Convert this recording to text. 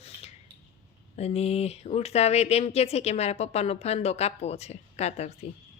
અને ઉઠતા હવે તેમ કે છે કે મારા પપ્પાનો ફાંદો કાપવો છે કાતરથી.